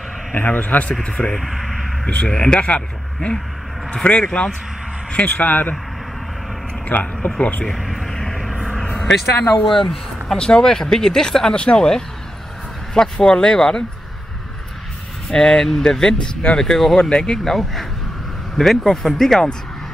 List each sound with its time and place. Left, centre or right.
0.3 s speech: left
1.0 s speech: centre
1.3 s speech: centre
2.0 s speech: left
5.1 s speech: left
7.2 s speech: centre
7.6 s a sound: centre
8.5 s vehicle: centre
8.9 s speech: centre
15.2 s speech: centre
17.1 s speech: centre
17.4 s speech: centre